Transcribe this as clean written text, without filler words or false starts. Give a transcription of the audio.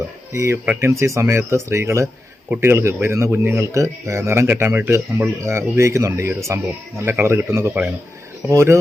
ഈ പ്രഗ്നൻസി സമയത്ത് സ്ത്രീകൾ കുട്ടികൾക്ക്, വരുന്ന കുഞ്ഞുങ്ങൾക്ക് നിറം കെട്ടാൻ വേണ്ടിയിട്ട് നമ്മൾ ഉപയോഗിക്കുന്നുണ്ട് ഈ ഒരു സംഭവം. നല്ല കളർ കിട്ടുമെന്നൊക്കെ പറയുന്നു. അപ്പോൾ ഒരു